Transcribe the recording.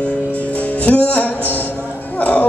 Through that.